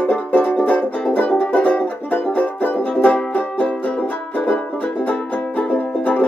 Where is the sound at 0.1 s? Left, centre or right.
Left.